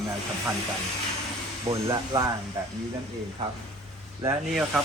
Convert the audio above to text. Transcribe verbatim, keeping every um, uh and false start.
แนวสัมพันธ์กัน บนและล่างแบบนี้นั่นเองครับ และนี่ครับ